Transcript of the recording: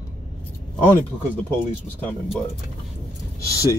Only because the police was coming, but shit.